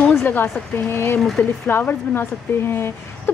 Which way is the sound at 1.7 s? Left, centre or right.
Left.